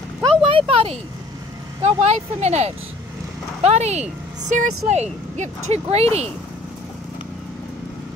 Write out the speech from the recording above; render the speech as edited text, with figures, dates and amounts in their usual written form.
Go away, buddy. Go away for a minute. Buddy, seriously, you're too greedy.